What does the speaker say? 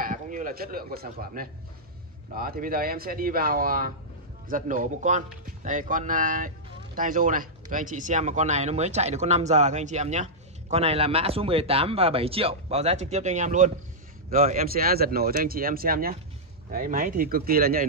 Cũng như là chất lượng của sản phẩm này. Đó thì bây giờ em sẽ đi vào giật nổ một con. Đây con Taizo này cho anh chị xem, mà con này nó mới chạy được có 5 giờ thôi anh chị em nhé. Con này là mã số 18 và 7 triệu, báo giá trực tiếp cho anh em luôn. Rồi em sẽ giật nổ cho anh chị em xem nhé. Đấy, máy thì cực kỳ là nhạy.